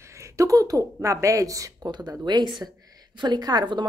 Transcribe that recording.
Então, quando eu tô na bad, por conta da doença, eu falei, cara, eu vou dar uma